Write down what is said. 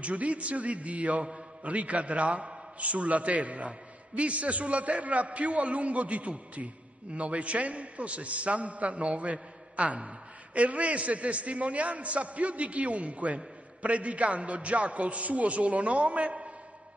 Giudizio di Dio ricadrà sulla terra. Visse sulla terra più a lungo di tutti, 969 anni, e rese testimonianza più di chiunque, predicando già col suo solo nome.